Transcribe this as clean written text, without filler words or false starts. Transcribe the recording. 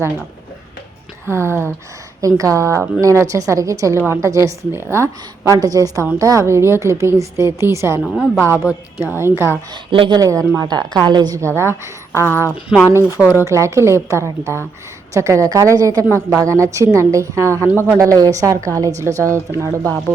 నిజంగా. ఇంకా నేను వచ్చేసరికి చెల్లి వంట చేస్తుంది కదా, వంట చేస్తూ ఉంటే ఆ వీడియో క్లిప్పింగ్స్ తీశాను. బాబు ఇంకా లెగలేదనమాట, కాలేజ్ కదా, మార్నింగ్ 4 o'clockకి లేపుతారంట. చక్కగా కాలేజ్ అయితే మాకు బాగా నచ్చిందండి. హన్మకొండలో ఎస్ఆర్ కాలేజీలో చదువుతున్నాడు బాబు.